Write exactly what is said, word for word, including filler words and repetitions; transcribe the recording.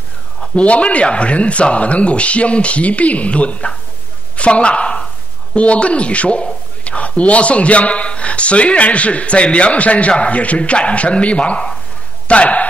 我们两个人怎么能够相提并论呢？方腊，我跟你说，我宋江虽然是在梁山上也是占山为王，但。